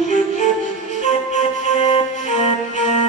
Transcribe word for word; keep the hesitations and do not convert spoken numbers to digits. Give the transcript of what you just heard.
(no speech)